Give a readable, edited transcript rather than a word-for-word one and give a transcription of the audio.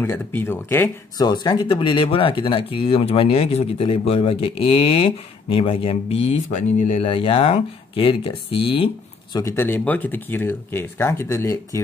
Dekat tepi tu. Okay. So sekarang kita boleh label lah. Kita nak kira macam mana. Okay, so kita label bahagian A, ni bahagian B sebab ni nilai layang. Okay, dekat C. So kita label, kita kira. Okay, sekarang kita kira.